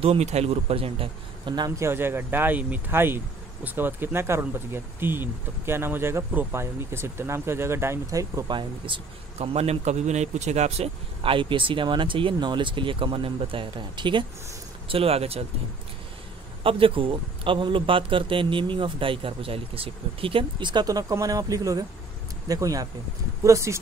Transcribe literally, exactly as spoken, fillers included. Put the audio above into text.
दो methyl group present है, तो नाम क्या हो जाएगा? डाई मिथाइल, उसके बाद कितना कार्बन बच गया? तीन, तो क्या नाम हो जाएगा? प्रोपायोनिक एसिड। तो नाम क्या हो जाएगा? Dimethyl propionic acid. Common name कभी भी नहीं पूछेगा आपसे, आईयूपीएसी नाम आना चाहिए, नॉलेज के लिए कॉमन नेम बता रहे हैं, ठीक है। चलो आगे चलते हैं। अब देखो, अब हम लोग बात करते हैं naming of di carboxylic acid पे, ठीक है। इसका तो ना कॉमन नेम आप लिख लोगे। देखो यहाँ पे पूरा सिस्टम।